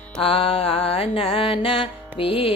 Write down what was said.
ಆನನ.